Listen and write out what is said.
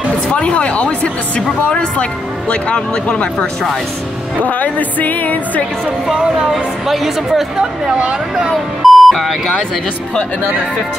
It's funny how I always hit the super bonus like on one of my first tries. Behind the scenes, taking some photos. Might use them for a thumbnail, I don't know. All right guys, I just put another